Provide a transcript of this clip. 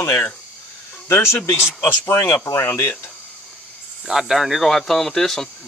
There should be a spring up around it. God darn, you're going to have fun with this one.